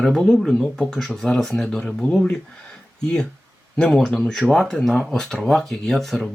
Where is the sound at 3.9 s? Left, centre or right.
Centre.